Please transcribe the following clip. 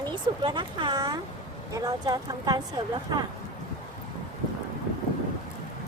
อันนี้สุกแล้วนะคะ เดี๋ยวเราจะทำการเสิร์ฟแล้วค่ะ